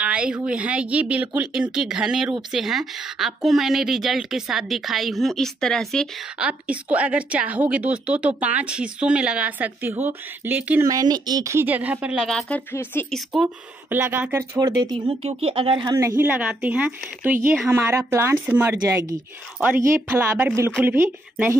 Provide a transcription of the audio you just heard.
आए हुए हैं, ये बिल्कुल इनके घने रूप से हैं। आपको मैंने रिजल्ट के साथ दिखाई हूँ। इस तरह से आप इसको अगर चाहोगे दोस्तों तो 5 हिस्सों में लगा सकते हो, लेकिन मैंने एक ही जगह पर लगाकर फिर से इसको लगाकर छोड़ देती हूँ, क्योंकि अगर हम नहीं लगाते हैं तो ये हमारा प्लांट्स मर जाएगी और ये फ्लावर बिल्कुल भी नहीं।